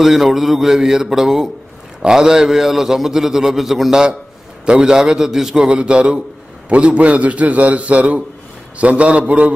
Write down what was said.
తగిన ఒడిదుడుకులేవి ఏర్పడవు. ఆదాయ వ్యయాల్లో సమతుల్యత లోపించకుండా తగు జాగ్రత్త తీసుకోగలుగుతారు. పొదుపుపైన దృష్టిని సారిస్తారు. సంతాన పురోభివృద్ధి.